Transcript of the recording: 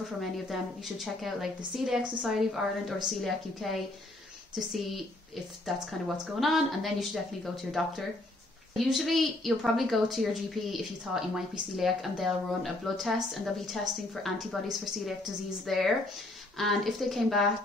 From any of them, you should check out like the Coeliac Society of Ireland or Coeliac UK to see if that's kind of what's going on, and then you should definitely go to your doctor. Usually you'll probably go to your GP if you thought you might be celiac, and they'll run a blood test and they'll be testing for antibodies for celiac disease there. And if they came back